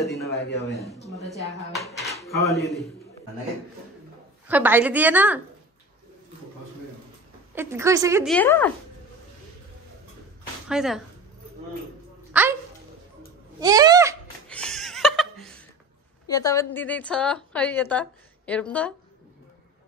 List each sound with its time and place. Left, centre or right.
0.0 s speech: centre
2.0 s a sound: centre
2.6 s a woman's voice: centre
4.5 s a woman's voice: centre
7.5 s a woman's voice: centre
10.7 s a woman's voice: centre
12.3 s a sound: centre
13.6 s speech: centre
14.5 s laughter: centre
16.3 s a woman's voice: centre